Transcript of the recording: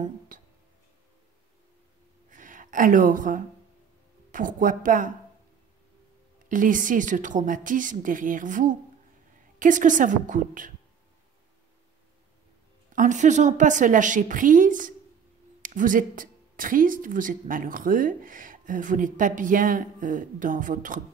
Alors, pourquoi pas laisser ce traumatisme derrière vous? Qu'est-ce que ça vous coûte? En ne faisant pas ce lâcher-prise, vous êtes triste, vous êtes malheureux, vous n'êtes pas bien dans votre